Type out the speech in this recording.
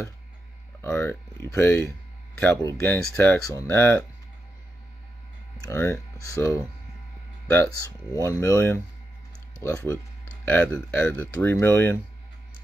All right, you pay capital gains tax on that. All right, so that's 1 million left with added to 3 million.